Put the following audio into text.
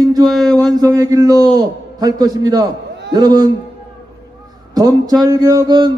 민주화의 완성의 길로 갈 것입니다. 여러분, 검찰개혁은